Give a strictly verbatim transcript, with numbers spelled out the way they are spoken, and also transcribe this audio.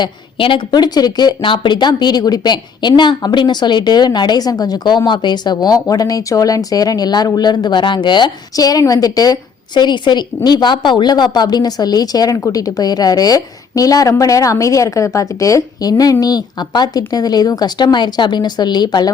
எனக்கு பிடிச்சிருக்கு, நான் அப்படித்தான் பீடி குடிப்பேன் என்ன அப்படின்னு சொல்லிட்டு நடேசன் கொஞ்சம் கோவமா பேசவும் உடனே சோழன் சேரன் எல்லாரும் உள்ள இருந்து வராங்க. சேரன் வந்துட்டு சரி சரி நீ வாப்பா உள்ள வாப்பா அப்படின்னு சொல்லி சேரன் கூட்டிட்டு போயிடுறாரு. நிலா ரொம்ப நேரம் அமைதியா இருக்கிறத பார்த்துட்டு என்ன நீ அப்பா திட்டினதுல எதுவும் கஷ்டமாயிருச்சா அப்படின்னு சொல்லி பல்லவன்.